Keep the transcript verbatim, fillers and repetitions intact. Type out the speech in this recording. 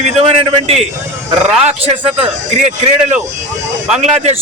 విధమైనటువంటి రాక్షసత క్రియ క్రీడలు బంగ్లాదేశ్.